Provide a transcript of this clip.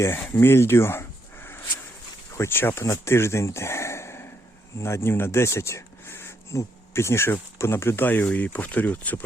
Мільдю хоча б на тиждень, на днів на 10. Ну, пізніше понаблюдаю і повторю цю.